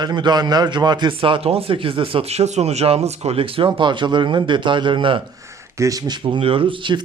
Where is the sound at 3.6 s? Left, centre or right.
Right.